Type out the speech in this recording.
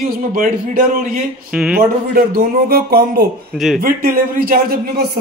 उसमें bird feeder और ये वाटर फीडर दोनों का combo with delivery charge अपने पास।